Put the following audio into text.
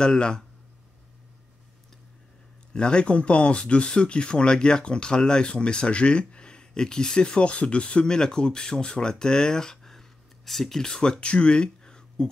d'Allah. La récompense de ceux qui font la guerre contre Allah et son messager et qui s'efforcent de semer la corruption sur la terre, c'est qu'ils soient tués ou